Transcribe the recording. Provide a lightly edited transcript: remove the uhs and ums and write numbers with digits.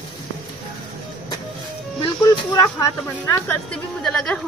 बिल्कुल पूरा हाथ बन रहा, करते भी मुझे लगा।